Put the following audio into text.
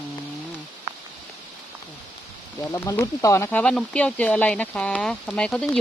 เดี๋ยวเรามาลุ้นต่อนะคะ ว่านมเปรี้ยวเจออะไรนะคะทำไมเขาถึงอยู่